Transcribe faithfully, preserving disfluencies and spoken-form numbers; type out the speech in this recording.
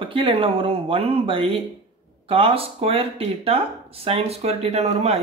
இப்போ கீழே என்ன வரும்? One by cos square theta sine square டீட்டான்னு வருமா?